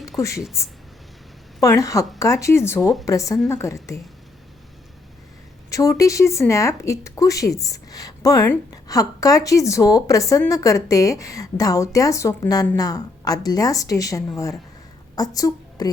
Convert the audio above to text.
इतकुशीच, पण हक्काची झोप प्रसन्न करते. छोटीशीच नॅप इतकुशीच, पण हक्काची झोप प्रसन्न करते. धावत्या स्वप्नांना आदल्या स्टेशनवर अचूक.